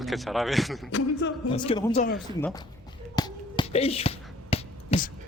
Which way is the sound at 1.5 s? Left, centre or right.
Centre.